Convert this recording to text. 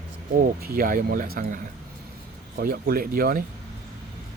Oh, kia yo molek sangak nah. Koyok kulik dio ni.